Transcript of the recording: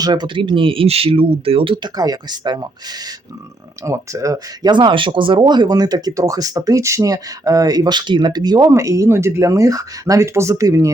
Потрібні інші люди. От тут така якась тема. От. Я знаю, що козероги, вони такі трохи статичні і важкі на підйом, і іноді для них навіть позитивні.